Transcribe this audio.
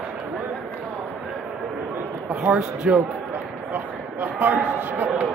A harsh joke. A harsh joke.